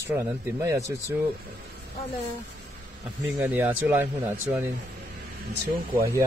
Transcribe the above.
Restaurant an ti mai a, chu chu a hming a nia. Chulai hmunah chuanin inchhungkua hian.